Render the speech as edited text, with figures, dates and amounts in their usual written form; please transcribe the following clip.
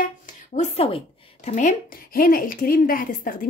والسواد. تمام. هنا الكريم ده هتستخدميه.